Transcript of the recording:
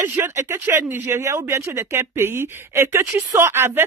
Jeune et que tu es Nigérien ou bien tu es de quel pays et que tu sors avec.